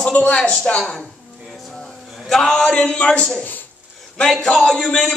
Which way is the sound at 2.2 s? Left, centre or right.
Centre.